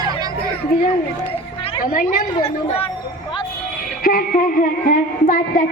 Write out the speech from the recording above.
আমার নাম বনুমা। হ্যাঁ হ্যাঁ হ্যাঁ হ্যাঁ, বাচ্চা।